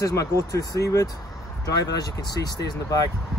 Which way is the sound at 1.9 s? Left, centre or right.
Left.